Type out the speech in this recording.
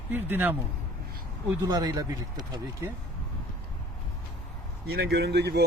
Bir dinamo. Uydularıyla birlikte tabii ki. Yine göründüğü gibi.